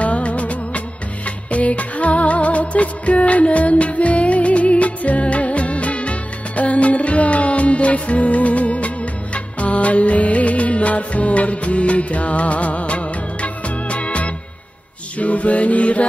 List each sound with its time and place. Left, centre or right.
0.0 s music: left